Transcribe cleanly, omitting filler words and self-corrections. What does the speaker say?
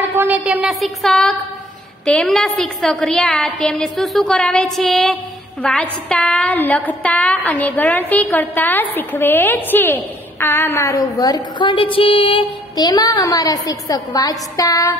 બાળકોને તેમના શિક્ષક રહ્યા તેમને શું શું કરાવે છે? વાંચતા, લખતા અને ગણતરી કરતા શીખવે છે. આ મારો વર્ગખંડ છે. તેમાં અમારા શિક્ષક વાંચતા.